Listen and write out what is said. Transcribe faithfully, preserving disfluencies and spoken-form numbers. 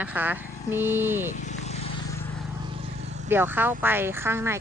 นะคะ นี่ เดี๋ยวเข้าไปข้างใน